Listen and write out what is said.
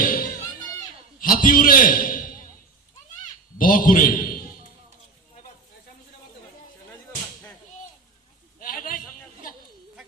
হাতি উড়ে, বক উড়ে।